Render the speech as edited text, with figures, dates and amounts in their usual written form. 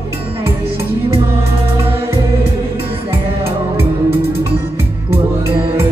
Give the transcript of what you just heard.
Ngày chim ơi reo mừng cuộc đời.